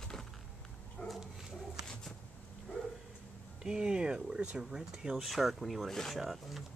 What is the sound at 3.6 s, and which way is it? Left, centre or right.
Speech, centre.